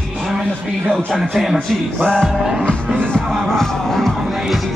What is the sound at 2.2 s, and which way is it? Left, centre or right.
Music, centre.